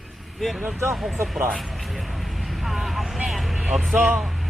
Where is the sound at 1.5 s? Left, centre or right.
Centre.